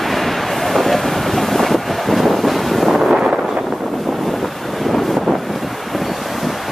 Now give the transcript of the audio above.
(no speech)